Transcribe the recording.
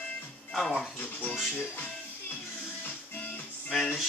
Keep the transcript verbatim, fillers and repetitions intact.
I don't wanna hear the bullshit. Man, this